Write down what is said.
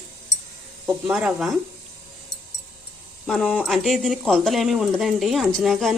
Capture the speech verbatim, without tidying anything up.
ఉప్మా రవ్వ మనం అంటే దీనికి కొలతలు ఏమీ ఉండదండి, అంచనాగా.